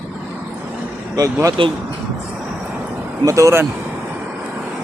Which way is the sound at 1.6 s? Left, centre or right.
Right.